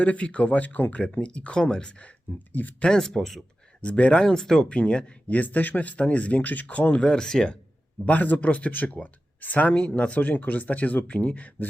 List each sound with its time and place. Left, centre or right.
0.0 s speech: left
2.5 s speech: left
2.8 s speech: centre
3.8 s speech: left
5.4 s speech: left
6.9 s speech: centre
8.0 s speech: left